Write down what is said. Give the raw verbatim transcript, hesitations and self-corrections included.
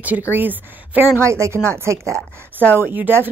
Degrees Fahrenheit. They cannot take that. So you definitely